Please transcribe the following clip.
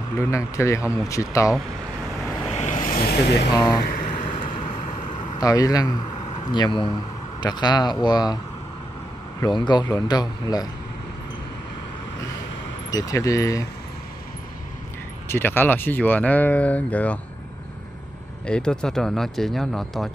Lub neej thiaj li ho mus tsis tau, thiaj li ho tau ib leeg nyias mus rov qab ua hluas nkauj hluas nraug lawm. Ces thiaj li tsis rov qab los sib yuav na nkawd. Es tuaj txog rau no ces nyob no tos.